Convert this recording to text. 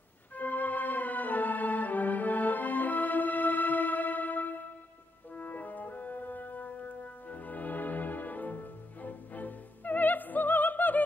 If somebody